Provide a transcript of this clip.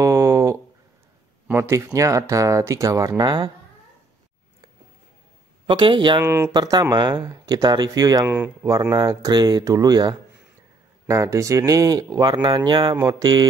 Motifnya ada 3 warna. Oke, yang pertama kita review yang warna grey dulu ya. Nah, di sini warnanya motif.